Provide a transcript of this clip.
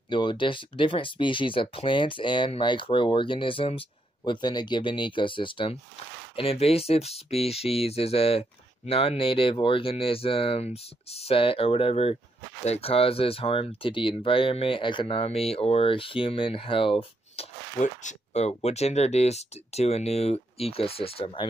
different species of plants and microorganisms within a given ecosystem. An invasive species is a non-native organism set or whatever that causes harm to the environment, economy, or human health, which introduced to a new ecosystem.